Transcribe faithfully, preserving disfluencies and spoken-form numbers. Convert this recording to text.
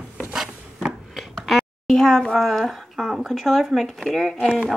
And we have a um, controller for my computer and a